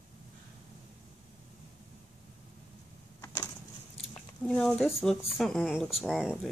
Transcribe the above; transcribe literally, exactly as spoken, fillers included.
You know, this looks, something looks wrong with it.